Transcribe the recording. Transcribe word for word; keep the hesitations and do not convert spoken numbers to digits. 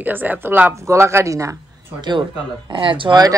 ঠিক আছে, এত লাভ গলা কাটি না কেউ। হ্যাঁ, ছয়টা।